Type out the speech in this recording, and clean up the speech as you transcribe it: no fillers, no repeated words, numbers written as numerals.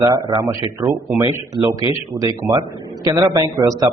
ರಾಮಶೆಟ್ರು, Umesh, Lokesh, Uday Kumar, Canara bank ವ್ಯವಸ್ಥಾಪಕ.